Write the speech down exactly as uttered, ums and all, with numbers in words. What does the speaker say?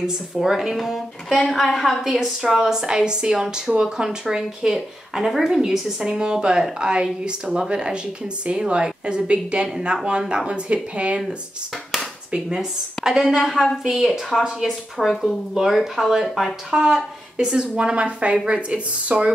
In Sephora anymore. Then I have the Australis A C on Tour Contouring Kit. I never even use this anymore, but I used to love it, as you can see. Like, there's a big dent in that one. That one's hit pan. That's just, it's a big miss. I then have the Tarteist Pro Glow Palette by Tarte. This is one of my favorites. It's so